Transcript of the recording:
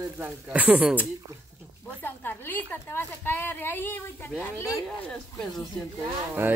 San Carlito. Vos San Carlito, te vas a caer de ahí, voy San Carlito. Ya es peso siento yo.